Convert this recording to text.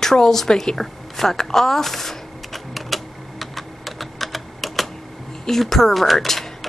Trolls, but here. Fuck off. You pervert.